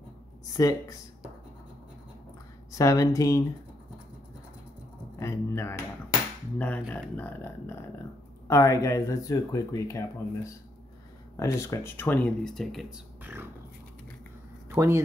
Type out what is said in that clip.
6, 17, and nada. Nada, nada, nada. All right, guys, let's do a quick recap on this. I just scratched 20 of these tickets. 20 of